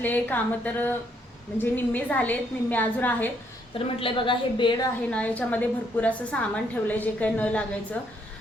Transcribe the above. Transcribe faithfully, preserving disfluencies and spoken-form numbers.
कामं तर म्हणजे निम्मे झालेत, निम्मे अजून आहेत. तर म्हटलं बघा, हे बेड आहे ना, याच्यामध्ये भरपूर असं सामान ठेवलंय जे काही न लागायचं.